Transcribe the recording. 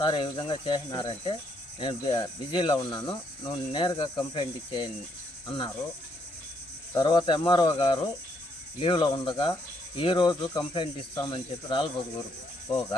Sir ఈ విధంగా చేసినారంటే నేను బిజీలో ఉన్నాను, నువ్వు నేరుగా కంప్లైంట్ ఇచ్చేయండి అన్నారు. తర్వాత ఎంఆర్ఓ గారు లీవ్లో ఉండగా ఈరోజు కంప్లైంట్ ఇస్తామని చెప్పి రాళ్ళబొదుగూరు పోగా.